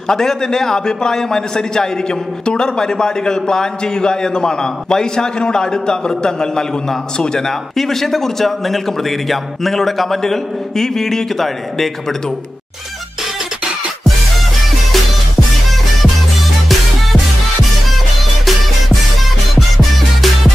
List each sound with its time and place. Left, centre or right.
0.1 s a man's voice: centre